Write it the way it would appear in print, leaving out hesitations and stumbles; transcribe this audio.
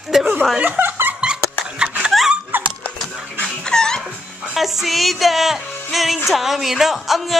Never mind. I see that many time, you know I'm gonna.